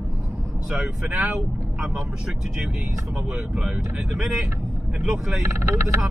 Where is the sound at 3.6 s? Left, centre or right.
Centre.